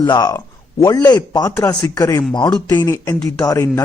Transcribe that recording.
ಒಳ್ಳೆ ಪಾತ್ರ ಸಿಕ್ಕರೆ ಮಾಡುತ್ತೇನೆ ಎಂದಿದ್ದಾರೆ.